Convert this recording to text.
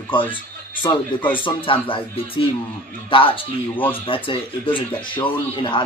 Because sometimes like the team that actually was better, it doesn't get shown in.